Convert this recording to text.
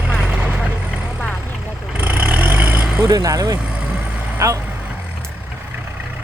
มาบ่ได้หัวบ่าแห้งแล้วตัว ผู้เดินหนาเลยเว้ย เอา